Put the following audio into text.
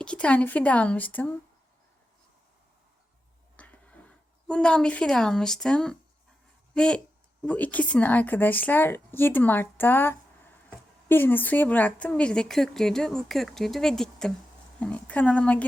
İki tane fide almıştım. Bundan bir fide almıştım. Ve bu ikisini arkadaşlar 7 Mart'ta birini suya bıraktım. Biri de köklüydü. Bu köklüydü ve diktim. Hani kanalıma